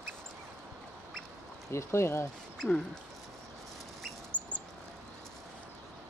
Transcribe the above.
He's pretty nice.